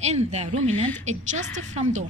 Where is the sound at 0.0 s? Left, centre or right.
Centre.